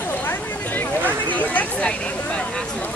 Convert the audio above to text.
Exciting, but.